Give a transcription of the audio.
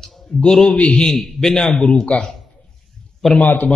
गुरु विहीन, बिना गुरु का परमात्मा।